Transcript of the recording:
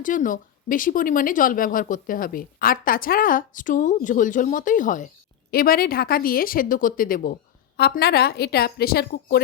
জন্য বেশি পরিমাণে জল ব্যবহার করতে হবে। আর তাছাড়া স্টু ঝোল ঝোল মতোই হয়। এবারে ঢাকা দিয়ে সেদ্ধ করতে দেব। আপনারা এটা প্রেশার কুক করে।